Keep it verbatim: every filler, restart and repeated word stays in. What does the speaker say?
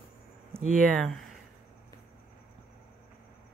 Yeah.